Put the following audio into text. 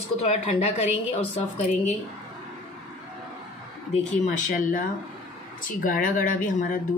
इसको थोड़ा ठंडा करेंगे और सर्व करेंगे। देखिए माशाल्लाह अच्छी गाढ़ा गाढ़ा भी हमारा दूध।